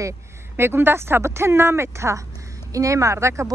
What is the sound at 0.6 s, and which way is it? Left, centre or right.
Speech, centre.